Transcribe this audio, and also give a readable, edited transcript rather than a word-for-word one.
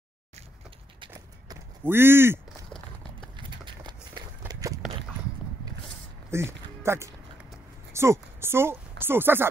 Oui. Vas-y, tac. Saut, saut, saut, ça.